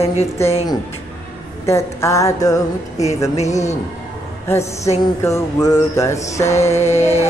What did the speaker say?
You think that I don't even mean a single word I say?